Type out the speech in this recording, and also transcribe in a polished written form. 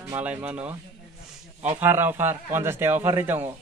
Malai mano. Offer, offer, 50 taka offer ri tongo.